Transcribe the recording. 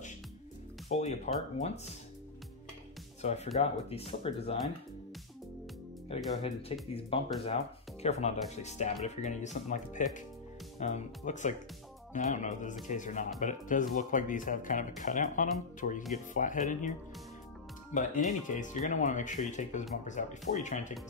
Fully apart once. So I forgot with the slipper design, gotta go ahead and take these bumpers out. Careful not to actually stab it if you're gonna use something like a pick. Looks like, I don't know if this is the case or not, but it does look like these have kind of a cutout on them to where you can get a flathead in here. But in any case, you're gonna wanna make sure you take those bumpers out before you try and take the